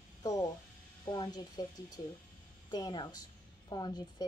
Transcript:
Thor, 452. Thanos, 450.